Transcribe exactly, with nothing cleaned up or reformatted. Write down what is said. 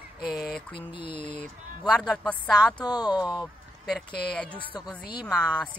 E quindi guardo al passato perché è giusto così, ma